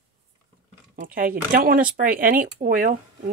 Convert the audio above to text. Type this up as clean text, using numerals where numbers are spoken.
Okay, you don't want to spray any oil.